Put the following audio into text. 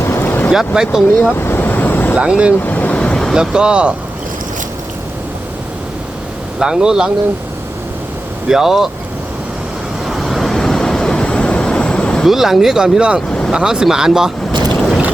ยัดไว้ตรงนี้ครับ หลังหนึ่ง แล้วก็ หลังนู้นหลังหนึ่ง เดี๋ยว ลุ้นหลังนี้ก่อนพี่น้องมาเฮาสิมาอ่านบ่